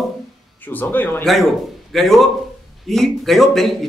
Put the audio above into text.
Tiozão ganhou, hein? Ganhou. Ganhou e ganhou bem. E